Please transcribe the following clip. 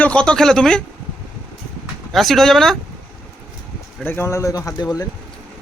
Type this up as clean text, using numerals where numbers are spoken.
কত খেলে তুমি? অ্যাসিড হয়ে যাবে না? এটা কেমন লাগলো এরকম হাত দিয়ে বললেন?